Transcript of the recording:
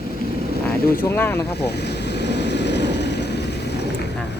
ดูช่วงล่างนะครับผม